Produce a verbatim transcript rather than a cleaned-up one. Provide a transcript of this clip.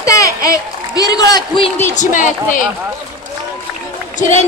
Virgola quindici metri. Ci.